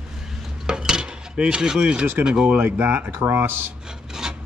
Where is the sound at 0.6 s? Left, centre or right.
Centre.